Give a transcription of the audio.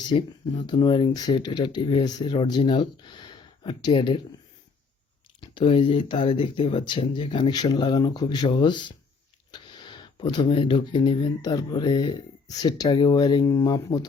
নতুন wiring set, এটা TVS এর অরিজিনাল আরটিআরের। তো এই যে তারে দেখতে পাচ্ছেন যে কানেকশন লাগানো খুবই সহজ। প্রথমে ঢুকিয়ে নেবেন, তারপরে সেটটাকে ওয়ারিং মাপ মতো।